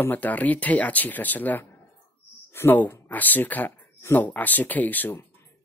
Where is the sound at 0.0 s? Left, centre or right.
Left.